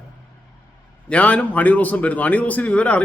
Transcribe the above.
ഞാനും ഹണി റോസും വരുന്നു. ഹണി റോസിന് വിവരം.